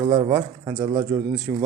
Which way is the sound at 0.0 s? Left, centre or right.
Centre.